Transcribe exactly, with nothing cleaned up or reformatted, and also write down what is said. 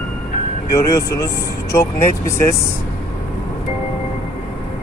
Görüyorsunuz, çok net bir ses.